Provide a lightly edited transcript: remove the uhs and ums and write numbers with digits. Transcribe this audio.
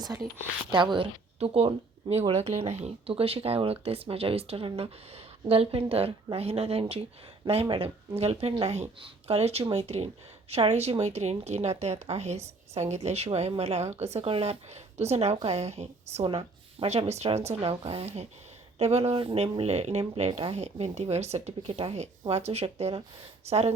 झाली. त्यावर तू कोण? मी ओळखले नाही. तू कशी काय ओळखतेस माझ्या मिस्टरांना? गर्लफ्रेंड तर नाही ना त्यांची? नाही मॅडम, गर्लफ्रेंड नाही. कॉलेजची मैत्रीण. शाळेची मैत्रीण की नात्यात आहेस? सांगितल्याशिवाय मला कसं कळणार? तुझं नाव काय आहे? सोना. माझ्या मिस्टरांचं नाव काय आहे? टेबलवर नेमप्लेट आहे. भिंतीवर सर्टिफिकेट आहे. वाचू शकते ना? सारंग.